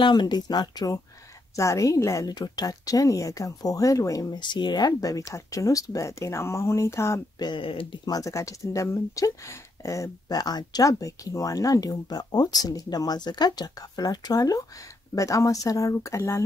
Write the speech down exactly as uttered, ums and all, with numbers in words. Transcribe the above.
ሰላም፣ እንዴት ናችሁ? ዛሬ ለልጆቻችን የገንፎ እህል ወይም cereal በቤታችን ውስጥ በጤናማ ሁኔታ እንዴት ማዘጋጀት እንደምንችል በአጃ፣ በ quinoa ና እንዲሁም በ oats እንዴት እንደማዘጋጅ አካፍላችኋለሁ። በጣም አሰራሩ ቀላል።